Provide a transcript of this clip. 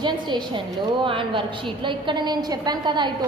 స్టేషన్లో అండ్ వర్క్షీట్లో ఇక్కడ నేను చెప్పాను కదా, ఐ.